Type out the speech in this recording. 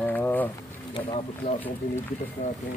Natapos na itong pinipitas natin.